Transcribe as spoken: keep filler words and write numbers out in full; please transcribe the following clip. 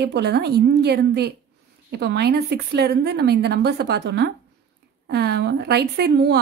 போல் தான் இங்கேருந்தே இப்போ மைனஸ் சிக்ஸ்லேருந்து நம்ம இந்த நம்பர்ஸை பார்த்தோன்னா right side move.